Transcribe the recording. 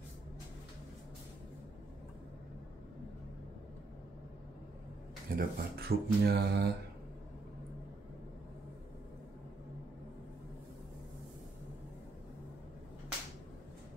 Ini ada bathroomnya.